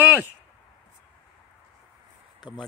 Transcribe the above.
Come on.